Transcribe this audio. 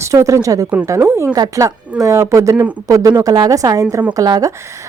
స్తోత్రం చదువుకుంటాను. ఇంకా అట్లా పొద్దున్న పొద్దున్న ఒకలాగా, సాయంత్రం ఒకలాగా.